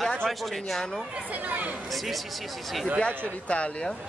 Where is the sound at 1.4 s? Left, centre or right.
Right.